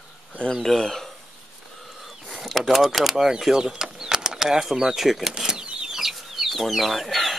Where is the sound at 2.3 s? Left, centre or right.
Centre.